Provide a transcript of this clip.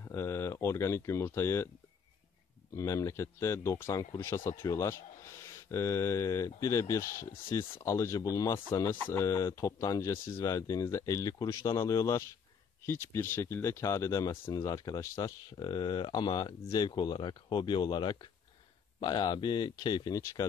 Organik yumurtayı memlekette 90 kuruşa satıyorlar. Birebir siz alıcı bulmazsanız toptancıya siz verdiğinizde 50 kuruştan alıyorlar. Hiçbir şekilde kar edemezsiniz arkadaşlar. Ama zevk olarak, hobi olarak bayağı bir keyfini çıkar.